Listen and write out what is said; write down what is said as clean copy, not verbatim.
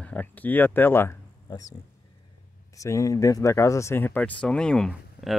Aqui até lá, assim. Sem, dentro da casa, sem repartição nenhuma.